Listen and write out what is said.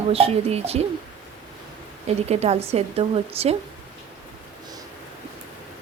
বসিয়ে দিয়েছি, এদিকে ডাল সেদ্ধ হচ্ছে।